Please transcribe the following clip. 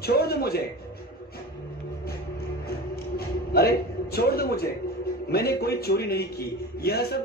छोड़ दो मुझे। अरे छोड़ दो मुझे, मैंने कोई चोरी नहीं की। यह सब।